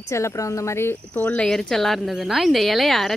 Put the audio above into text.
அப்புறம் இந்த மாதிரி தோலில் எரிச்சலாக இருந்ததுன்னா இந்த இலையை.